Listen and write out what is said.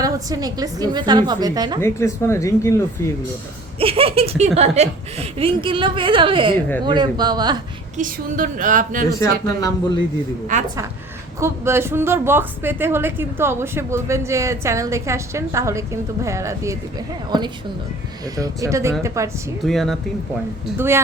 হচ্ছে নেকলেস কিনবে তারা পাবে, তাই না? নেকলেস মানে রিং কিনলেও ফ্রি এগুলো। কি বলে, রিং কিনলেও পেয়ে যাবে? জি ভাইয়া, দিয়ে ওরে দেবো। বাবা, কি সুন্দর আপনার হচ্ছে এসে আপনার নাম বললেই দিয়ে দিব। আচ্ছা, খুব সুন্দর বক্স পেতে হলে কিন্তু অবশ্যই বলবেন যে চ্যানেল দেখে আসছেন, তাহলে কিন্তু ভাইয়ারা দিয়ে দিবে। হ্যাঁ, অনেক সুন্দর। এটা হচ্ছে এটা দেখতে পাচ্ছি। 2 আনা 3 পয়েন্ট। 2।